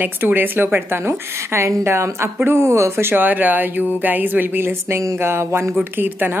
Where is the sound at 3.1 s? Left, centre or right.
Right.